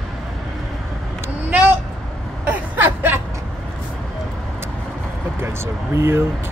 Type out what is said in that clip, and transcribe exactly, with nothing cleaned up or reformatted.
Nope. That guy's a real